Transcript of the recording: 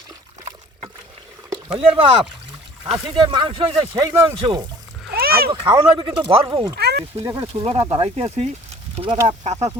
হলিয়ার বাপ, খাসিদের মাংস হয়েছে সেই মাংস আজকে খাওয়ানো হবে কিন্তু ভরপুর। চুলে করে চুলাটা ধরাইতে আছি, চুলাটা কাঁচা।